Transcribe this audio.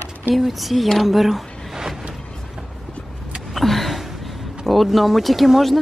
І оці я беру. По одному тільки можна.